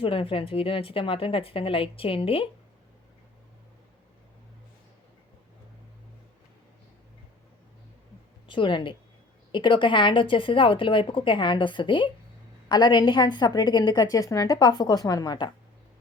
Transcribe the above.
చూడండి friends, video నచ్చితే మాత్రం ఖచ్చితంగా లైక్ చేయండి. చూడండి, ఇక్కడ ఒక హ్యాండ్ వచ్చేస్తుంది, అవతల వైపుకు ఒక హ్యాండ్ వస్తుంది. అలా రెండు హ్యాండ్స్ సపరేట్గా ఎందుకు కట్ చేస్తున్నా అంటే పఫ్ కోసం అనమాట.